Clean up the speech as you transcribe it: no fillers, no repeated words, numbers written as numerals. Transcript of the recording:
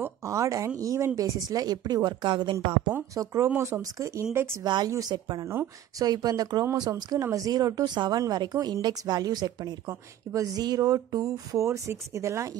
Add and even பேசிஸில் எப்படி work ஆகுதுன்னு பார்ப்போம். ஸோ குரோமோசோம்ஸ்க்கு index value set பண்ணணும். ஸோ இப்போ இந்த குரோமோசோம்ஸ்க்கு நம்ம 0 to 7 வரைக்கும் index value set பண்ணியிருக்கோம். இப்போ 0, 2, 4, 6 இதெல்லாம்.